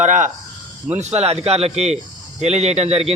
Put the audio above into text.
ద్వారా మున్సిపల్ అధికారులకి తెలియజేయడం జరిగింది.